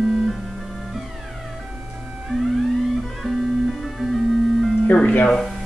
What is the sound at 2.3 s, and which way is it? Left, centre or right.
Music, centre.